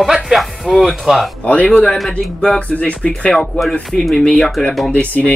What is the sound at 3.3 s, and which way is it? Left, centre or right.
Speech, centre.